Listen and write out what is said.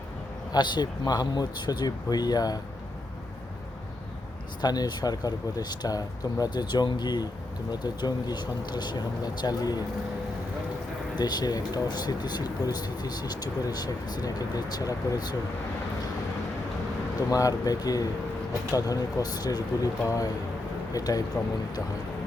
আসিফ মাহমুদ সজীব ভুইয়া, স্থানীয় সরকার উপদেষ্টা, তোমরা যে জঙ্গি, তোমরা যে জঙ্গি সন্ত্রাসী হামলা চালিয়ে দেশে একটা অস্থিতিশীল পরিস্থিতি সৃষ্টি করে শেখ হাসিনাকে দেশ ছাড়া করেছ, তোমার ব্যাগে অত্যাধুনিক অস্ত্রের গুলি পাওয়ায় এটাই প্রমাণিত হয়।